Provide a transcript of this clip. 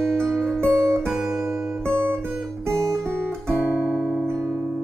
(no speech)